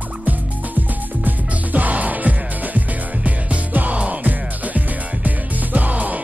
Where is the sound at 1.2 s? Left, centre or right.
Right.